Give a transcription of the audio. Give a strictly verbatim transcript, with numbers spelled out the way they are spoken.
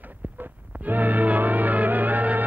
(no speech)